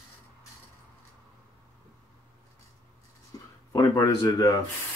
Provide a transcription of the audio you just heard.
Funny part is it